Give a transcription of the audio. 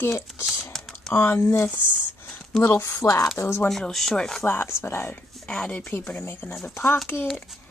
On this little flap. It was one of those short flaps, but I added paper to make another pocket.